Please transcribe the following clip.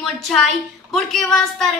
Chai porque va a estar